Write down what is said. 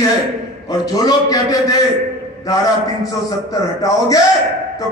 है। और जो लोग कहते थे धारा 370 हटाओगे तो।